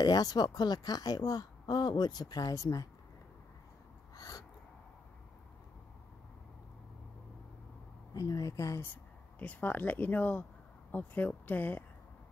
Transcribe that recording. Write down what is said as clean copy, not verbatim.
They asked what colour cat it was. Oh, it wouldn't surprise me. Anyway, guys, just thought I'd let you know of the update.